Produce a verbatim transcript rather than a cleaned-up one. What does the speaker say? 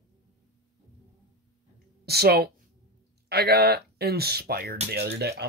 So, I got inspired the other day.